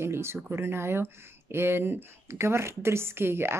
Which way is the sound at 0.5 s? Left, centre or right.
Right.